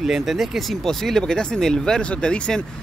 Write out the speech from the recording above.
¿Entendés que es imposible? Porque te hacen el verso, te dicen.